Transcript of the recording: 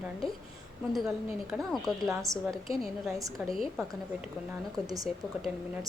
రండి. ముందుగా నేను ఇక్కడ ఒక గ్లాసు వరకే నేను రైస్ కడిగి పక్కన పెట్టుకున్నాను. కొద్దిసేపు ఒక 10 మినిట్స్.